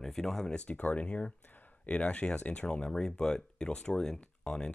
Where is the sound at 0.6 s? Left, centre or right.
Left.